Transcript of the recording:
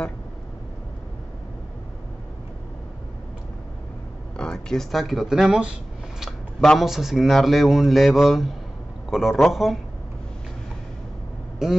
Aquí está, aquí lo tenemos. Vamos a asignarle un label color rojo. Y